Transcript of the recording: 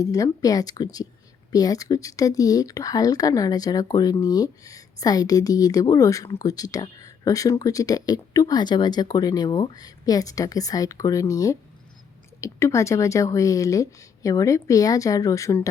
দিলাম পেঁয়াজ কুচি। পেঁয়াজ কুচিটা দিয়ে একটু হালকা নাড়াচাড়া করে নিয়ে সাইডে দিয়ে দেবো রসুন কুচিটা। রসুন কুচিটা একটু ভাজা ভাজা করে নেব। পেঁয়াজটাকে সাইড করে নিয়ে একটু ভাজা ভাজা হয়ে এলে এবারে পেঁয়াজ আর রসুনটা।